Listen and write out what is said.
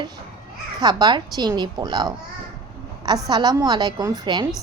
খাবার চিংড়ি পোলাও। আসসালামু আলাইকুম ফ্রেন্ডস।